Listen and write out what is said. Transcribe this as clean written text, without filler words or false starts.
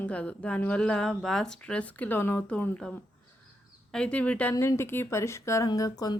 కాదు, దానివల్ల బాగా స్ట్రెస్కి లోనవుతూ ఉంటాము. అయితే వీటన్నింటికి పరిష్కారంగా కొంత.